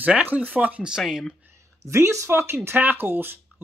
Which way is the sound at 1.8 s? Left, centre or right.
Right.